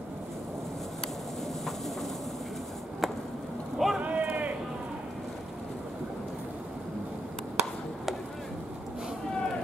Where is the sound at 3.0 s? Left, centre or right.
Centre.